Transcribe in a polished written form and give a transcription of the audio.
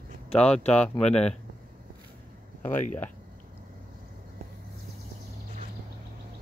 Da da winner. How about ya?